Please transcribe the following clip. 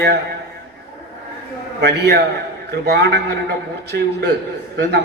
വലിയ കൃപാണങ്ങളുടെ മൂർച്ചയുണ്ട്. ഇത്.